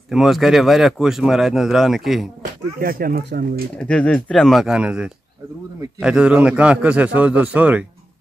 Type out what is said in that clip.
تِمو حظ کَرے واریاہ کوٗشِش، مگر اَتہِ نہ حظ درٛاو نہٕ کِہیٖنۍ۔ تہٕ کیٛاہ کیٛاہ نۄقصان گوٚو ییٚتہِ؟ اَتہِ حظ ٲسۍ ترٛےٚ مکان حظ ٲسۍ۔ اَتہِ حظ روٗد نہٕ کانٛہہ قٕصَے، سُہ حظ دوٚد سورُے۔